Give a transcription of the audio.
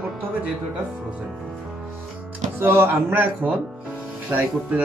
করতে হবে, যেহেতু এটা ফ্রোজেন। সো আমরা এখন ট্রাই করতে।